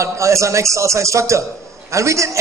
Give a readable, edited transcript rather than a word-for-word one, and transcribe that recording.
as our next salsa instructor. And we did.